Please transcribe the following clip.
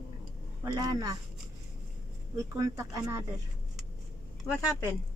Wala na. We contact another. What happened?